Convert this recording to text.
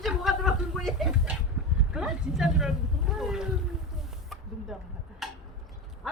이제 뭐가 들어간 거야? 그건 진짜인 줄 알고 농담.